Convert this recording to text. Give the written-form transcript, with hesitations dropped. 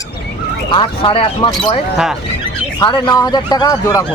8-8.5 মাস বয়স। হ্যাঁ। 9,500 টাকা জোড়া।